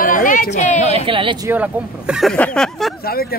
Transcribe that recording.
La leche. No, es que la leche yo la compro. ¿Sabe que